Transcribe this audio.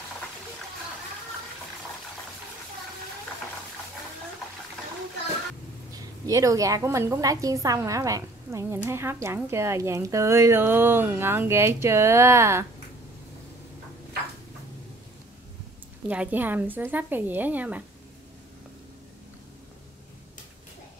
Dĩa đùi gà của mình cũng đã chiên xong rồi các bạn. Các bạn nhìn thấy hấp dẫn chưa? Vàng tươi luôn, ngon ghê chưa? Giờ chị hai mình sẽ sắp cái dĩa nha các bạn.